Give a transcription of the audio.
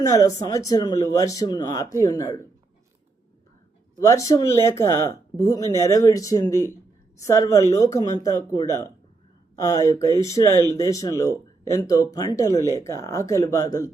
3.5 సంవత్సరములు వర్షమును ఆపి ఉన్నాడు. వర్షం లేక భూమి నెరవిడిచింది. సర్వలోకమంతా కూడా ఆ యొక్క ఇశ్రాయేల్ దేశంలో ఎంతో పంటలు లేక ఆకలి బాధలతో.